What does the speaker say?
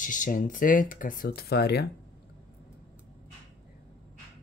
Шишенце, така се отваря.